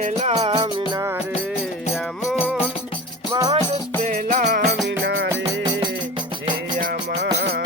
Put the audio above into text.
পেলাম না রে, এমন মানুষ পেলাম না রে, যে আমার।